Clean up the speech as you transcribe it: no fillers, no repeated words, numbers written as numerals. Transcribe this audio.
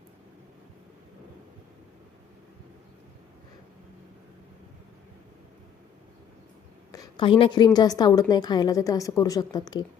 काहींना क्रीम जास्त आवडत नाही खायला, तर ते असं करू शकतात केक.